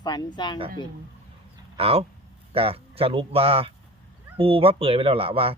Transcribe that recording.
ฝันสร้างเป็น เอากะสรุปว่า ปูมาเปิดไปแล้วล่ะว่า